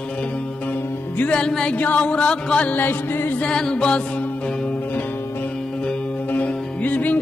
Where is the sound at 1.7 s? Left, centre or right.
Left.